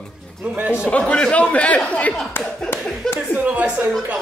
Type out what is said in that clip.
Não mexe. O bagulho não mexe. Isso não vai sair nunca.